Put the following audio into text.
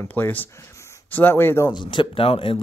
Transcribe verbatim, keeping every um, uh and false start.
In place, so that way it don't tip down and